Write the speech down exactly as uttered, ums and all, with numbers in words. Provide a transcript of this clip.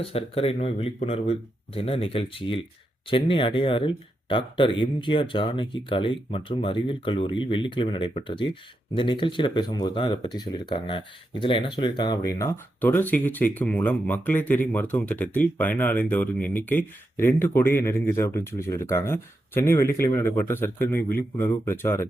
சர்க்கரை நோய் விழிப்புணர்வு தின நிகழ்ச்சியில் சென்னை அடையாறில் டாக்டர் எம்ஜிஆர் ஜானகி கலை மற்றும் அறிவியல் கல்லூரியில் வெள்ளிக்கிழமை நடைபெற்றது. இந்த நிகழ்ச்சியில் பேசும்போது தான் இதை பற்றி சொல்லியிருக்காங்க. இதில் என்ன சொல்லியிருக்காங்க அப்படின்னா, தொடர் சிகிச்சைக்கு மூலம் மக்களை தேடி மருத்துவம் திட்டத்தில் பயனடைந்தவரின் எண்ணிக்கை ரெண்டு கோடியை நெருங்குது அப்படின்னு சொல்லி சொல்லியிருக்காங்க. சென்னை வெள்ளிக்கிழமை நடைபெற்ற சர்க்கரை நோய் விழிப்புணர்வு பிரச்சார.